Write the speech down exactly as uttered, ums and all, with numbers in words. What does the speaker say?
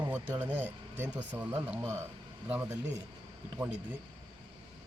ಮೂವತ್ತೇಳನೇ ಜಯಂತ್ಯೋತ್ಸವವನ್ನು ನಮ್ಮ ಗ್ರಾಮದಲ್ಲಿ ಇಟ್ಕೊಂಡಿದ್ವಿ.